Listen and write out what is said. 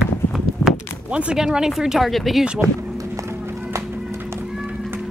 Once again, running through Target, the usual.